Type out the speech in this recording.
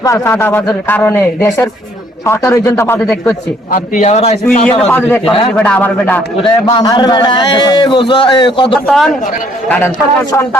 চাঁদাবাজের কারণে দেশের সরকার পর্যন্ত পদত্যাগ করছে। আর তুই আবার আইছিস। তুই এখানে পদত্যাগ করছিস বেটা, আবার বেটা। তোরে আর বেটা, এ বোঝা এ কত। সন্তান।